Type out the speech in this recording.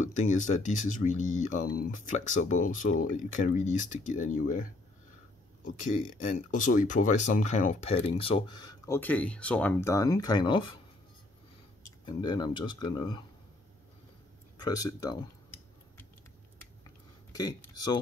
Good thing is that this is really flexible, so you can really stick it anywhere. Okay, and also it provides some kind of padding. So okay, so I'm done, kind of, and then I'm just gonna press it down. Okay, so.